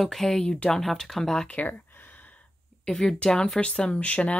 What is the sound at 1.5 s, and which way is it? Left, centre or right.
Speech, left.